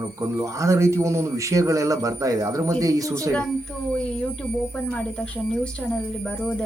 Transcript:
ಕೊಂದ್ಲು, ಆ ರೀತಿ ಒಂದೊಂದು ವಿಷಯಗಳೆಲ್ಲ ಬರ್ತಾ ಇದೆ. ಅದ್ರ ಮಧ್ಯೆ ಈ ಸೂಸೈಡ್. ಇತ್ತೀಚೆಗಂತೂ ಈ ಯೂಟ್ಯೂಬ್ ಓಪನ್ ಮಾಡಿದ ತಕ್ಷಣ ನ್ಯೂಸ್ ಚಾನಲ್ ಬರೋದೇ.